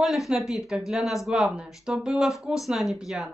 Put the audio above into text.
Напитках для нас главное, чтоб было вкусно, а не пьяно.